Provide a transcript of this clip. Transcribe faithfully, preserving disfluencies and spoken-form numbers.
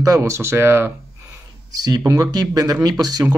Centavos. O sea, si pongo aquí vender mi posición.